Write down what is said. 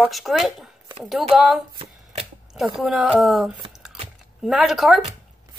Box Grit, Dewgong, Kakuna, Magikarp.